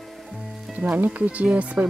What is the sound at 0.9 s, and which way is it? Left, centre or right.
Speech, right.